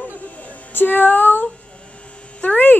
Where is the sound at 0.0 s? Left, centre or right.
Left.